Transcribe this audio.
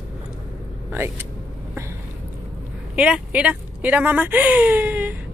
Ay. Mira, mira, mira, mamá.